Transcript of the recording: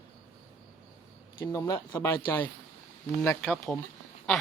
กินนมแล้วสบายใจ นะครับผม